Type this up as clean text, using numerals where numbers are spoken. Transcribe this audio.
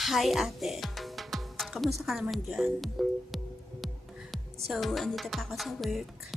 Hi ate! Kamusta ka naman dyan? So, andito pa ako sa work.